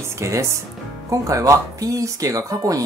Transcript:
スケです。今回はピースケが過去に